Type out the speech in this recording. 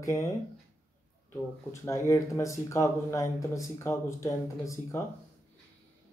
हैं। तो कुछ ना 8th में सीखा, कुछ 9th में सीखा, कुछ 10th में सीखा।